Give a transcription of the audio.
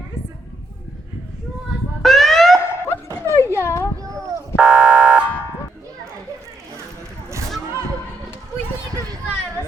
Я. Поїдемо зараз.